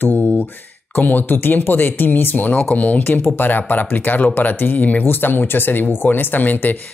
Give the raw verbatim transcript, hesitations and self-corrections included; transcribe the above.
tu, como tu tiempo de ti mismo, ¿no? Como un tiempo para, para aplicarlo para ti, y me gusta mucho ese dibujo, honestamente.